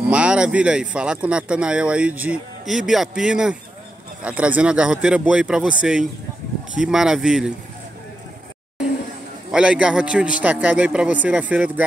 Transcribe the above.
Maravilha aí, falar com o Natanael aí de Ibiapina. Tá trazendo uma garroteira boa aí pra você, hein? Que maravilha. Olha aí, garrotinho destacado aí pra você na Feira do